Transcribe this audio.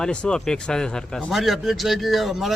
તમારી શું અપેક્ષા છે સરકાર? અમારી અપેક્ષા છે કે અમારા